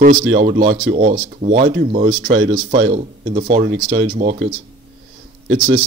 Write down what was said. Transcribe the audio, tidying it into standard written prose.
Firstly, I would like to ask, why do most traders fail in the foreign exchange market? It's